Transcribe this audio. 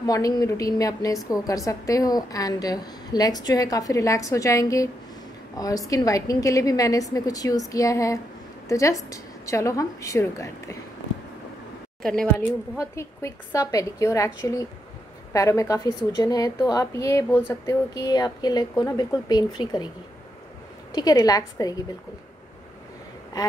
Morning में routine में अपने इसको कर सकते हो एंड लेग्स जो है काफ़ी रिलैक्स हो जाएंगे। और स्किन वाइटनिंग के लिए भी मैंने इसमें कुछ यूज़ किया है। तो जस्ट चलो हम शुरू करते हैं। करने वाली हूँ बहुत ही क्विक सा पेडिक्योर। एक्चुअली पैरों में काफ़ी सूजन है तो आप ये बोल सकते हो कि ये आपके लेग को ना बिल्कुल पेन फ्री करेगी, ठीक है, रिलैक्स करेगी बिल्कुल।